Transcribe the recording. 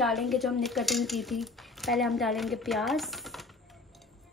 डालेंगे जो हमने कटिंग की थी। पहले हम डालेंगे प्याज।